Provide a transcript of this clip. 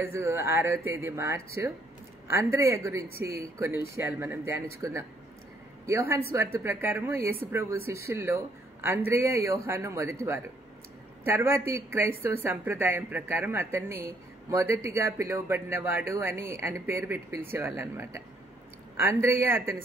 రోజు 6వ తేదీ మార్చు. అంద్రేయ గురించి కొన్ని విషయాలు మనం ధ్యానించుకుందాం. యోహాను సువార్త ప్రకారము యేసుప్రభు శిష్యుల్లో అంద్రేయ, యోహాను మొదటివారు. తర్వాతి క్రైస్తవ సంప్రదాయం ప్రకారం అతన్ని మొదటిగా పిలువబడినవాడు అని పేరు పెట్టి పిలిచేవాళ్ళు అనమాట. అంద్రేయ అతని